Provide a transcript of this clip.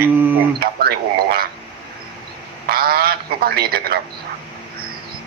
อุ้มจับมาเลย อุ้มออกมา ป๊าด คือฝันดีแต่ดอก